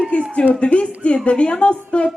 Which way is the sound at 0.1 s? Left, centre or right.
Left.